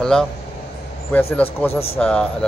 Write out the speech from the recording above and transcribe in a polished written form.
Ojalá pueda hacer las cosas a la